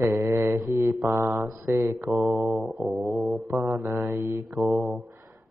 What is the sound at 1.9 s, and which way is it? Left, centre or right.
Mantra, right.